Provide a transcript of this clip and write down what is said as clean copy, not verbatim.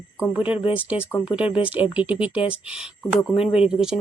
Computer based test, computer based aptitude test, document verification.